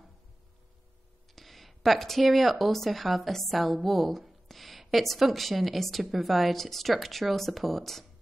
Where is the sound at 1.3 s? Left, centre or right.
Centre.